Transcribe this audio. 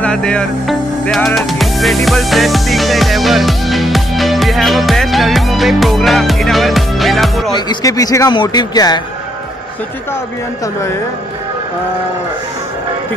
Are there. They are incredible best things that ever. We have a best Navi Mumbai program in our Belapur. इसके पीछे का motive क्या है? स्वच्छता अभियान चालू आहे.